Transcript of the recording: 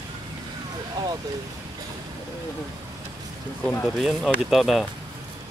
អត់ទេ កូនទៅរៀនឲ្យគេតដែរ។